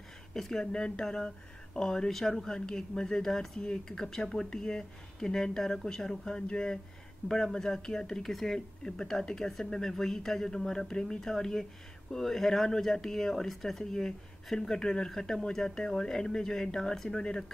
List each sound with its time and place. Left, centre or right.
0.3 s speech: centre
7.2 s speech: left
7.5 s speech: centre